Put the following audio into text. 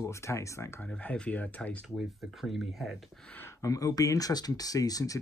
Sort of taste, that kind of heavier taste with the creamy head. It'll be interesting to see, since it